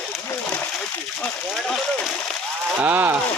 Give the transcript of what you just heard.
হ্যাঁ।